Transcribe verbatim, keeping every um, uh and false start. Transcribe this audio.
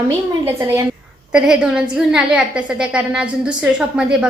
मी म्हटलं चला या, तर हे दोनच घेऊन आले आता सध्या, कारण अजून दुसऱ्या शॉपमध्ये.